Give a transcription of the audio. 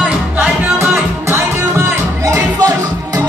Ai, minha mãe, ai, minha mãe, ninguém foge.